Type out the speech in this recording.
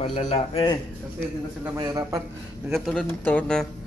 Lalaki. Kasi hindi na sila mahirapan. Nagkatulad nito na.